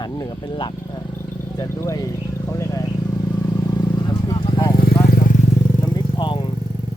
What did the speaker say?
ารเหนือเป็นหลักนะจะด้วยเขาเรียกอะไร น้ำพริกอ่องป่ะ น้ำพริกอ่อง